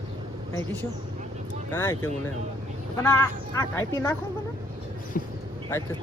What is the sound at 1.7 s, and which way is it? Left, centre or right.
Speech, centre.